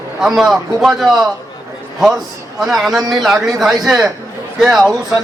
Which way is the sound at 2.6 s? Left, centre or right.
Centre.